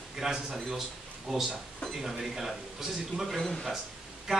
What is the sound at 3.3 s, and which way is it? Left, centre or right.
Speech, centre.